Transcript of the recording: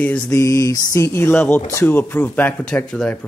Is the CE level 2 approved back protector that I